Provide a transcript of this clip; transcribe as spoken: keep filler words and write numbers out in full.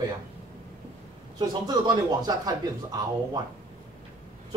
对呀。所以从这个端点往下看电阻是 R O one。